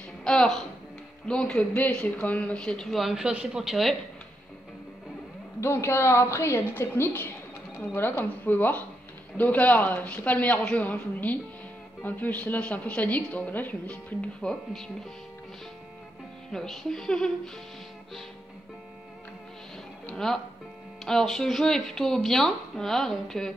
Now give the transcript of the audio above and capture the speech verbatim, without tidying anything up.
Alors, donc B, c'est quand même, c'est toujours la même chose, c'est pour tirer. Donc alors après, il y a des techniques. Donc voilà, comme vous pouvez voir. Donc alors, c'est pas le meilleur jeu, hein, je vous le dis. Un peu, là c'est un peu sadique, donc là je me suis pris deux fois. Là aussi. Voilà. Alors ce jeu est plutôt bien, voilà, donc euh,